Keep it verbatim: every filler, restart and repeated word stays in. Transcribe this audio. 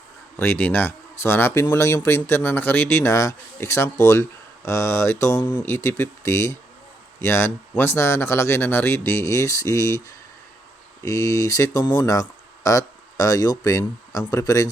Ready na. So hanapin mo lang yung printer na naka-ready na. Example, uh, itong E T fifty. Yan. Once na nakalagay na na ready is i- i-set mo muna at uh, i-open ang preference.